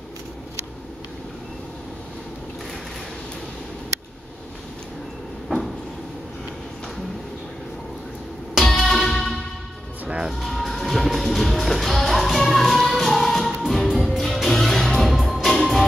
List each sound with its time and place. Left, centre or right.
8.5 s music: centre
10.0 s music: centre
10.4 s music: centre